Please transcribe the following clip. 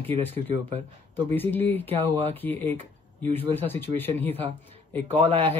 Rescue के ऊपर। तो बेसिकली क्या हुआ कि एक यूजुअल सा सिचुएशन ही था। एक कॉल आया है।